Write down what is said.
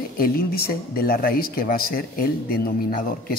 El índice de la raíz, que va a ser el denominador, que